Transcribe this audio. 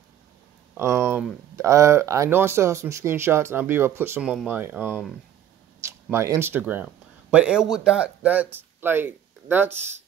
I know I still have some screenshots, and I believe I put some on my Instagram. But it would that's.